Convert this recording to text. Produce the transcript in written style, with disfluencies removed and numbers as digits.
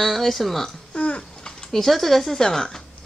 为什么？嗯。你说这个是什么？